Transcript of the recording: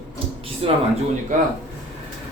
기스나면 안 좋으니까.